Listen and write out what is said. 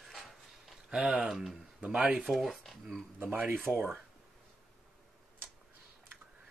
The Mighty Four. The Mighty Four.